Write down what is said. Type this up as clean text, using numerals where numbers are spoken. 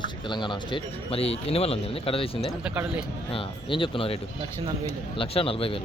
Telangana state. మరి ఎన్ని వన్లు ఉంది? కడలేసిందే? అంత కడలే. ఏం చెప్తున్నారు రేటు? 1,40,000. 1,40,000.